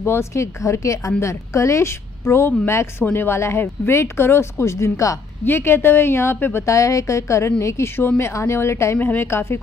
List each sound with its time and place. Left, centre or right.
0.0 s a woman's voice: left